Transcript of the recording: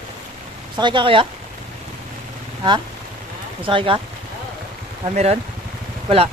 Sakay ka, kuya? Ha? Sakay ka? Ah, meron? Wala.